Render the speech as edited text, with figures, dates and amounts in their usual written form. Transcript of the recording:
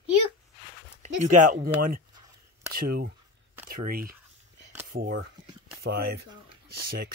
You got 1, 2, 3, 4, 5, 6.